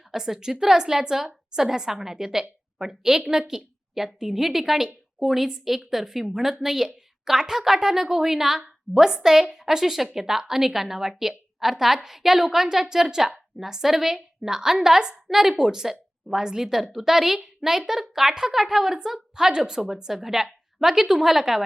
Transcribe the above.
असं चित्र असल्याचं सध्या सांगण्यात येतंय. पण एक नक्की, या तिन्ही ठिकाणी कोणीच एकतर्फी म्हणत नाहीये. काठा काठा नको होईना बसतंय अशी शक्यता अनेकांना वाटतेय. अर्थात या लोकांच्या चर्चा ना सर्वे ना अंदाज ना रिपोर्ट्स आहेत. वाजली तर तुतारी, नाहीतर काठा काठावरचं भाजप सोबतचं घड्याळ. बाकी तुम्हाला काय?